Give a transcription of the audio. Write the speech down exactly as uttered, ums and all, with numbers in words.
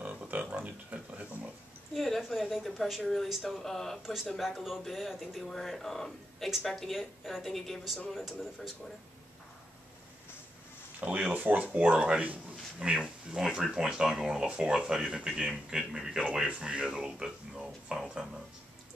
Uh, with that run you hit, hit them with? Yeah, definitely. I think the pressure really st- uh, pushed them back a little bit. I think they weren't um, expecting it, and I think it gave us some momentum in the first quarter. Aaliyah, the fourth quarter, how do you, I mean, only three points down going to the fourth. How do you think the game maybe got away from you guys a little bit in the final ten minutes?